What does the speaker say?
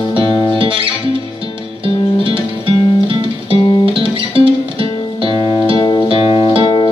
(no speech)